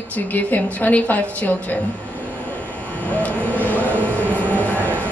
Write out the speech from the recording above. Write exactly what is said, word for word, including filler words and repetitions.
To give him twenty-five children.